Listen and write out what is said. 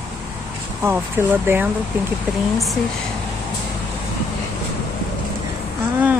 Ó, Philodendron Pink Princess. Ah,